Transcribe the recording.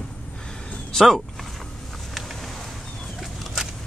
So.